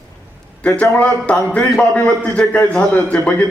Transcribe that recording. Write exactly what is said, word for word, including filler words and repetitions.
त्याच्यामुळं तांत्रिक बाबीवरती जे काही झालं ते बघितलं.